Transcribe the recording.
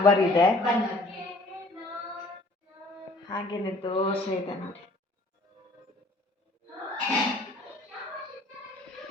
ಸಾಂಬಾರಿದೆ, ಹಾಗೇನೆ ದೋಸೆ ಇದೆ ನೋಡಿ.